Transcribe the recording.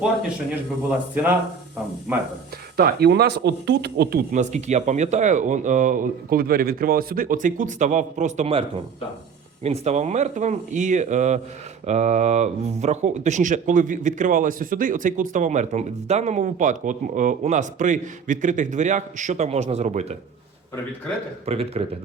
Комфортніше, ніж би була стіна там метр. Так, і у нас отут, наскільки я пам'ятаю, коли двері відкривалися сюди, оцей кут ставав просто мертвим. Так. Він ставав мертвим і точніше, коли відкривалося сюди, оцей кут ставав мертвим. В даному випадку, от у нас при відкритих дверях, що там можна зробити? При відкритих? При відкритих.